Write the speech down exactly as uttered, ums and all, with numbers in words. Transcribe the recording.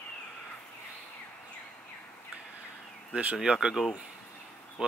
This and yucca go.